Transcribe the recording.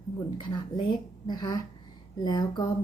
องุ่นขนาดเล็กนะคะ แล้วก็